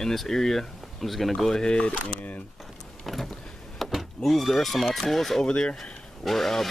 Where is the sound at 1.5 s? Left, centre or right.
Left.